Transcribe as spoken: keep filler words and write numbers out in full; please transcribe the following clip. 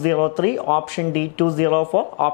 Zero three, option D two zero four.